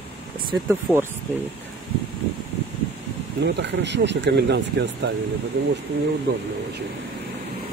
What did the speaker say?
Светофор стоит. Ну, это хорошо, что комендантский оставили, потому что неудобно очень.